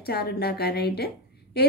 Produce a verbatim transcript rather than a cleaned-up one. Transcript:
അച്ചാറുണ്ടാക്കാനായിട്ട്.